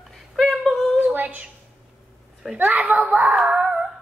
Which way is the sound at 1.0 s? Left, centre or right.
Right.